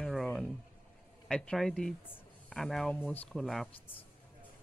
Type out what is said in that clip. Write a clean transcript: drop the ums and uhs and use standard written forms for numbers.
Run. I tried it and I almost collapsed.